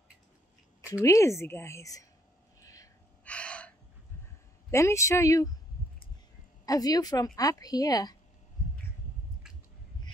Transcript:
Crazy, guys. Let me show you a view from up here.